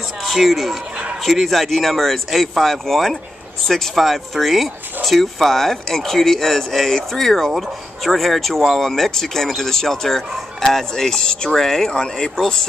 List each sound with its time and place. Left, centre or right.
0.2 s speech: centre